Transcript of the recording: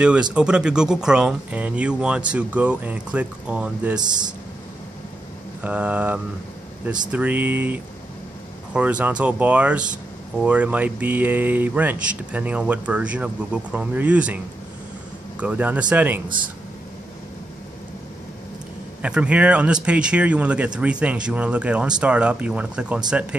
Do is open up your Google Chrome, and you want to go and click on this three horizontal bars, or it might be a wrench, depending on what version of Google Chrome you're using. Go down to settings. And from here, on this page here, you want to look at three things. You want to look at on startup, you want to click on set